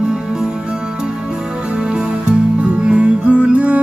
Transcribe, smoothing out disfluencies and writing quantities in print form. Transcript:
गुनगुना।